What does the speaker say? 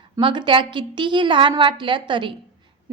मग त्या कितीही लहान वाटल्या तरी.